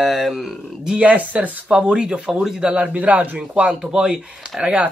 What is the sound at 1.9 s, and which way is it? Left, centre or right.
Speech, right.